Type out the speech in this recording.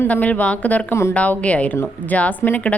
തമ്മിൽ വാക്കുതർക്കമുണ്ടാവുകയായിരുന്നു. ജാസ്മിന്.